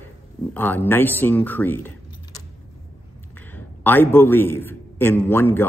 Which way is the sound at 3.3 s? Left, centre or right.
Centre.